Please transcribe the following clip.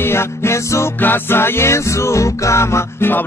En su casa y en su cama.